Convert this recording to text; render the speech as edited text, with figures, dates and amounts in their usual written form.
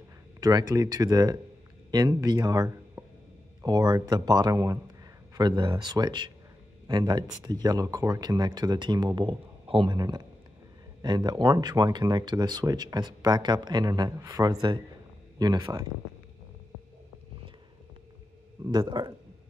Directly to the NVR or the bottom one for the switch, and that's the yellow cord connect to the T-Mobile home internet. And the orange one connect to the switch as backup internet for the UniFi. The